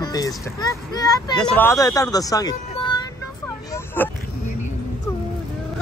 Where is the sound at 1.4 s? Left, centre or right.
Centre.